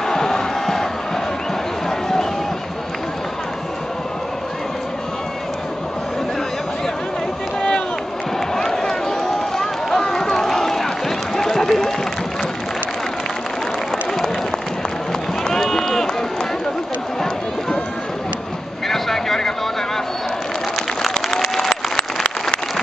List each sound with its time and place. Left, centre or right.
0.1 s crowd: centre
1.9 s a sound: centre
8.5 s run: centre
15.5 s run: centre
18.9 s vehicle: centre
21.3 s applause: centre